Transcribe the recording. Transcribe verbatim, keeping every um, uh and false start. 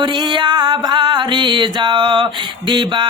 উড়িয়া বাড়ি যাও দিবা।